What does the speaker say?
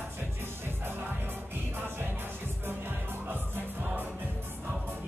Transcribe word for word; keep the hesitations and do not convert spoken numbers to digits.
Przecież się zdarzają i marzenia się spełniają. Los przetworny znowu.